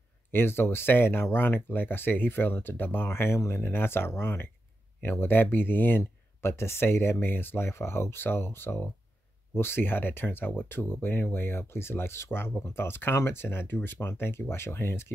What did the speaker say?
It is though it's sad and ironic. Like I said, he fell into Damar Hamlin, and that's ironic. You know, will that be the end? But to save that man's life, I hope so. So we'll see how that turns out with Tua. But anyway, please like, subscribe, welcome thoughts, comments, and I do respond. Thank you. Wash your hands. Keep